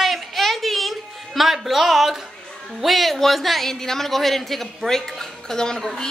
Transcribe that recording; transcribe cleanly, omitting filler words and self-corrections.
I am ending my vlog with, was not ending. I'm going to go ahead and take a break because I want to go eat.